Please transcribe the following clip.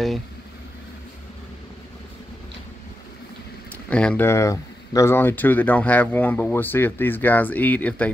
And there's only two that don't have one, but we'll see if these guys eat. If they